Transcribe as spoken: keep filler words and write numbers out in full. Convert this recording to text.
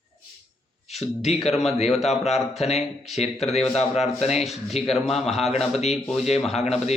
ಶುದ್ಧಿಕರ್ಮ ದೇವತಾ ಪ್ರಾರ್ಥನೆ, ಕ್ಷೇತ್ರ ದೇವತಾ ಪ್ರಾರ್ಥನೆ, ಶುದ್ಧಿಕರ್ಮ, ಮಹಾಗಣಪತಿ ಪೂಜೆ, ಮಹಾಗಣಪತಿ.